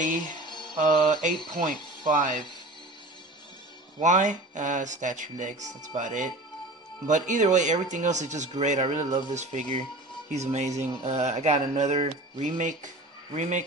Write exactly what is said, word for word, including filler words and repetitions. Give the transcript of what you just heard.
Uh, eight point five. Why? Uh, statue legs. That's about it. But either way, everything else is just great. I really love this figure. He's amazing. Uh, I got another remake, remake.